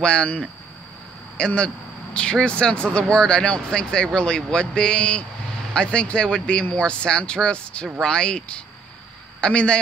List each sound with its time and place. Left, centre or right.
0.0 s speech: centre
1.4 s speech: left